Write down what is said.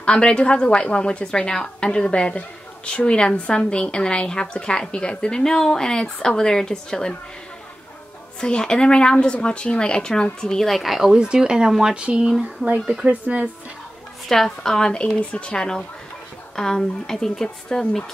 But I do have the white one, which is right now under the bed chewing on something, and then I have the cat, if you guys didn't know, and it's over there just chilling. So yeah, and then right now I'm just watching, like I turn on the TV like I always do, and I'm watching like the Christmas stuff on the ABC channel. I think it's the Mickey.